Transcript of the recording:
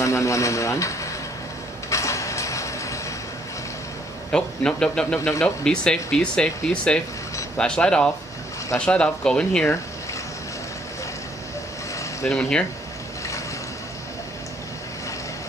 Run, run, run, run, run. Nope, nope, nope, nope, nope, nope, nope. Be safe, be safe, be safe. Flashlight off. Flashlight off. Go in here. Is anyone here?